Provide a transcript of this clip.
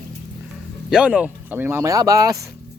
Yun oh, kami namamayabas.